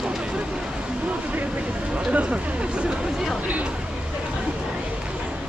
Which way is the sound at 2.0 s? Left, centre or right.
Right.